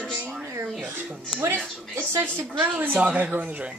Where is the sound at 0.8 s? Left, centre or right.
Right.